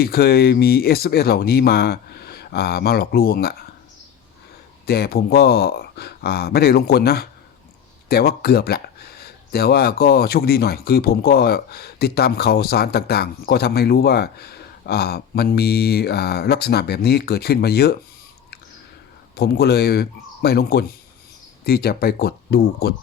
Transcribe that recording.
เคยมี SMS เหล่านี้มาหลอกลวงอะ่ะ แต่ผมก็ ไม่ได้ลงกลนะ แต่ว่าเกือบแหละ แต่ว่าก็โชคดีหน่อย คือผมก็ติดตามข่าวสารต่างๆ ก็ทำให้รู้ว่า มันมีลักษณะแบบนี้เกิดขึ้นมาเยอะ ผมก็เลยไม่หลงกล ที่จะไปกดดูกด